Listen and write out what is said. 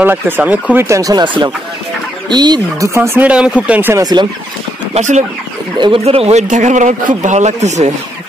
লাগতেছে। আমি খুবই টেনশন আসছিলাম এই 2-5 মিনিট আগে, আমি খুব টেনশন আসছিলাম আসলে। এগুলোর ওয়েট দেখার পর আমার খুব ভালো লাগতেছে।